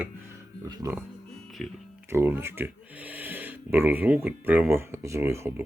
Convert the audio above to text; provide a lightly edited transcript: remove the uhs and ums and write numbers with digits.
Ось на ці колоночки беру звук от прямо з виходу.